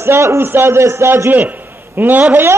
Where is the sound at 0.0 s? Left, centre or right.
Right.